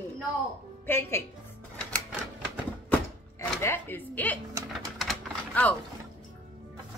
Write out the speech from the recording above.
No. Pancakes. And that is it. Oh.